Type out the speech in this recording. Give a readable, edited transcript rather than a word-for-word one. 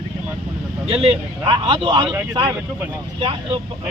ಎಲ್ಲಿ ಅದು ಸರ್.